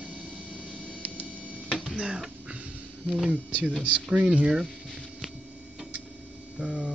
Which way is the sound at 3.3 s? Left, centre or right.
Right.